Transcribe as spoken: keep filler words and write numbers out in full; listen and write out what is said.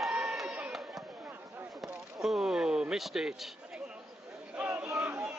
Oh, missed it.